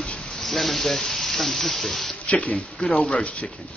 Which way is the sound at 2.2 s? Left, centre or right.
Left.